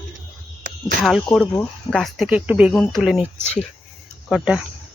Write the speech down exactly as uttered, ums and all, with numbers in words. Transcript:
ঝাল করব, গাছ থেকে একটু বেগুন তুলে নিচ্ছি কটা।